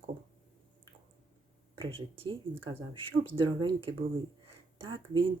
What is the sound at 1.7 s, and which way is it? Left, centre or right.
Speech, right.